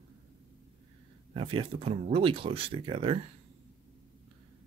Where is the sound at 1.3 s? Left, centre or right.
Right.